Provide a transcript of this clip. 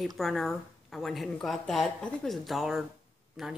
Tape runner. I went ahead and got that. I think it was $1.90.